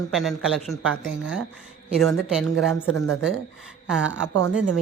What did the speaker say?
Pendant collection பார்த்தேங்க. இது வந்து 10 கிராம்ஸ் இருந்தது. அப்போ வந்து இந்த.